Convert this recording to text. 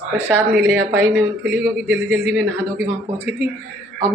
प्रसाद नहीं ले आ पाई मैं उनके लिए, क्योंकि जल्दी जल्दी मैं नहा धो के वहाँ पहुँची थी। अब।